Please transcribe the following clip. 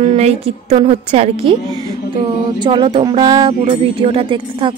এই কীর্তন হচ্ছে আর কি। তো চলো তোমরা পুরো ভিডিওটা দেখতে থাকো।